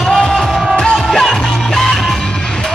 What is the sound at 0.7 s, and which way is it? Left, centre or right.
Music, centre.